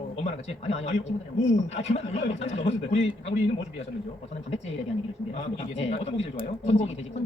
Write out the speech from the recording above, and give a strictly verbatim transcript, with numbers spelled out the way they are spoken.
엄마랑 같이? 아니요, 아니요. 친구들이랑. 오, 아, 그만 놀려요. 삼십 넘었는데. 우리 강우리는 뭐 준비하셨는지요? 어, 저는 단백질에 대한 얘기를 준비했습니다. 아, 고기 얘기했습니다. 예. 어떤 고기 제일 좋아해요? 소고기, 돼지, 콘.